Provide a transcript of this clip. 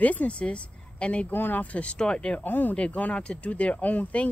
Businesses, and they're going off to start their own. They're going out to do their own thing.